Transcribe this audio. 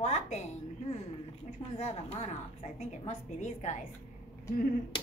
Swapping. Which ones are the monarchs? I think it must be these guys.